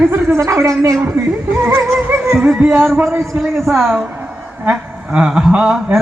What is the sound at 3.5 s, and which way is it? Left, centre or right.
Speech, right.